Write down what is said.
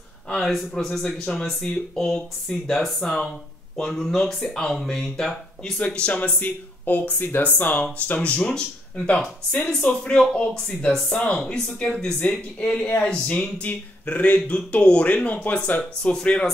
Ah, esse processo aqui chama-se oxidação. Quando o NOx aumenta, isso aqui chama-se oxidação. Estamos juntos? Então, se ele sofreu oxidação, isso quer dizer que ele é agente redutor. Ele não pode sofrer.